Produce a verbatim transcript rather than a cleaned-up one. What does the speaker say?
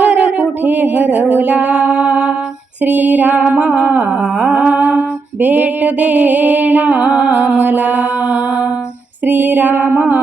कुठे हरवला? श्रीरामा, भेट देना मला. श्रीरामा.